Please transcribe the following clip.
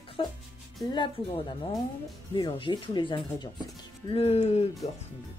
La poudre d'amande, mélanger tous les ingrédients secs. Le beurre fondu.